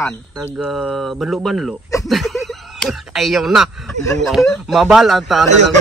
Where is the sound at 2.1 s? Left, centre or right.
Centre.